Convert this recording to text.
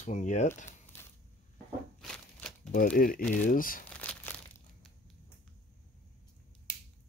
One yet, but it is.